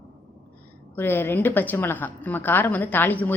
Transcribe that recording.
ஒரு 2 பச்சை மிளகாய். நம்ம காரம் வந்து தாளிக்கும் போது.